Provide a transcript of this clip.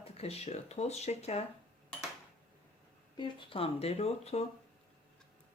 Kaşığı toz şeker, bir tutam dereotu.